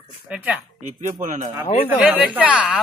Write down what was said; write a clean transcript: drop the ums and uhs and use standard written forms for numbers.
வெட்டா. இப்படியே போலாம்டா. வெட்டா.